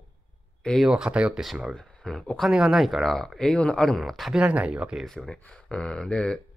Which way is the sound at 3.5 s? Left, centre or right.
Left.